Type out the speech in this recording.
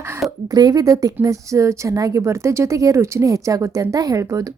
ಗ್ರೇವಿದ thickness ಚೆನ್ನಾಗಿ ಬರುತ್ತೆ, ಜೊತೆಗೆ ರುಚಿನೂ ಹೆಚ್ಚಾಗುತ್ತೆ ಅಂತ ಹೇಳ್ಬೋದು.